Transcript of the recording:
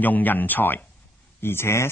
用人才，而且。